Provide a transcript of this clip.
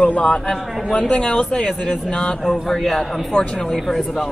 A lot. And one thing I will say is it is not over yet, unfortunately for Isabel.